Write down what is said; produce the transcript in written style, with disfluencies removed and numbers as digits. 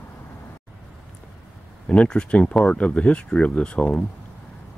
An interesting part of the history of this home